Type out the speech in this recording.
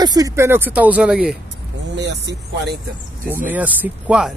Perfil de pneu que você tá usando aqui? 165/40. 165/40.